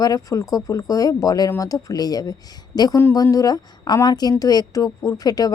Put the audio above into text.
এবারে ফুলকো ফুলকো হয়ে বলের মতো ফুলে যাবে। দেখুন বন্ধুরা, আমার কিন্তু একটু পুর ফেটে।